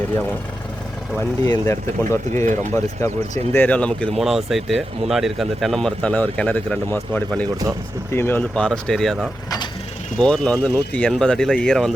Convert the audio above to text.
ஏரியாவும் வண்டி இந்த இடத்துக்கு கொண்டு வரதுக்கு ரொம்ப ரிஸ்க்காக போயிடுச்சு. இந்த ஏரியாவில் நமக்கு இது மூணாவது சைட்டு. முன்னாடி இருக்க அந்த தென்னை மரத்தான ஒரு கிணறுக்கு 2 மாதத்துக்கு முன்னாடி பண்ணி கொடுத்தோம். சுற்றியுமே வந்து ஃபாரஸ்ட் ஏரியா தான். போரில் வந்து 180 அடியில் ஈரம் வந்து.